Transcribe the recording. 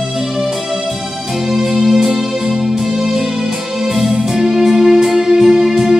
(no speech)